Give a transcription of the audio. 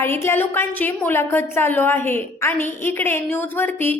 चाळीतल्या लोकांची मुलाखत चालू आहे आणि इकडे न्यूजवरती.